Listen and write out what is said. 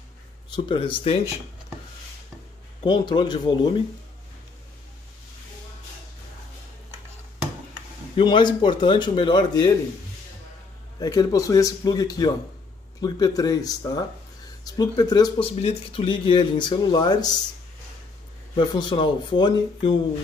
Super resistente, controle de volume. E o mais importante, o melhor dele, é que ele possui esse plug aqui, ó, plug P3, tá? Esse plug P3 possibilita que tu ligue ele em celulares, vai funcionar o fone e o